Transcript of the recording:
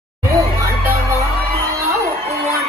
అంటావా?